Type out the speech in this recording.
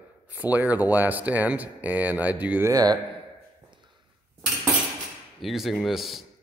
flare the last end, and I do that using this